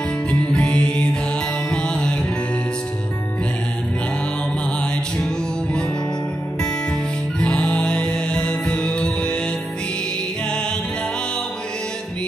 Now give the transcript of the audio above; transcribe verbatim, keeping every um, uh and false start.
And be thou my wisdom, and thou my true word. I ever with thee, and thou with me.